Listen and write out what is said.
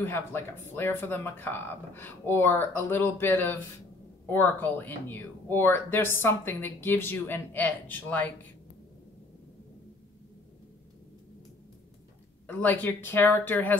Have like a flair for the macabre, or a little bit of oracle in you, or there's something that gives you an edge, like your character has